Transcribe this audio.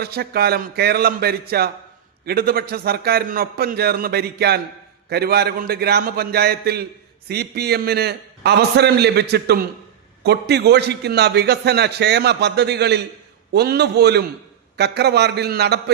വർഷക്കാലം കേരളം ഭരിച്ച ഇടതുപക്ഷ സർക്കാരിനൊപ്പം ചേർന്ന് ഭരിക്കാൻ കരുവാരകുണ്ട് ഗ്രാമപഞ്ചായത്തിൽ CPM-ന് അവസരം ലഭിച്ചിട്ടും കൊട്ടിഘോഷിക്കുന്ന വികസന ക്ഷേമ പദ്ധതികളിൽ ഒന്നുപോലും കക്ര വാർഡിൽ.